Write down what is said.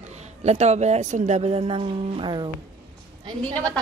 Lantawa ba, sunda ba ng arrow? Hindi na.